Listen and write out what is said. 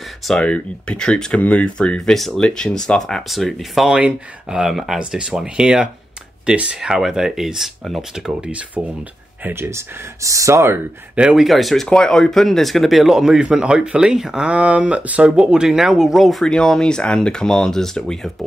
So troops can move through this lichen stuff absolutely fine, as this one here. This, however, is an obstacle, these formed hedges. So there we go. So it's quite open. There's going to be a lot of movement, hopefully. So what we'll do now, we'll roll through the armies and the commanders that we have bought.